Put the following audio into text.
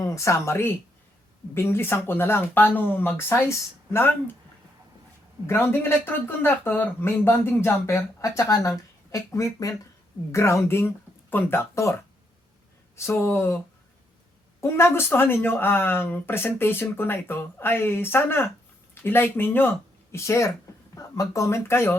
Summary. Binilisan ko na lang paano mag-size ng grounding electrode conductor, main bonding jumper, at saka ng equipment grounding conductor. So, kung nagustuhan ninyo ang presentation ko na ito, ay sana i-like ninyo, i-share, mag-comment kayo.